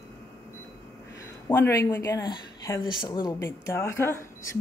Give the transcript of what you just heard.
Wondering we're going to have this a little bit darker. It's a